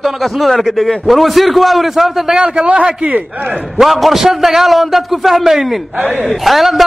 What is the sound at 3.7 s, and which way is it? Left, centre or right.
A man's voice, centre.